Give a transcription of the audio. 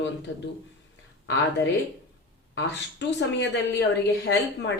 ಇರುವಂಥದ್ದು. ಆದರೆ ಅಷ್ಟು ಸಮಯದಲ್ಲಿ ಅವರಿಗೆ ಹೆಲ್ಪ್ ಮಾಡಿ.